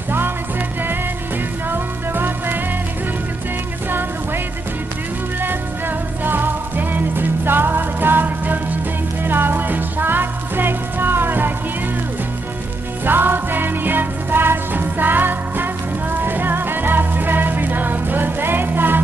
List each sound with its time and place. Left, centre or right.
1.7 s music: right
5.4 s music: right
13.0 s music: right